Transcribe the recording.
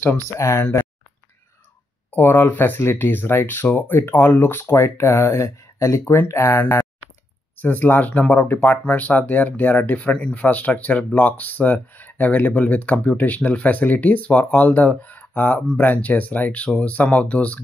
And overall facilities, right? So it all looks quite eloquent, and since large number of departments are there, there are different infrastructure blocks available with computational facilities for all the branches, right? So some of those